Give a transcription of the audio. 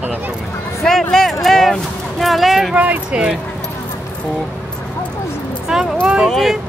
Let her write it. 3, 4. What is it?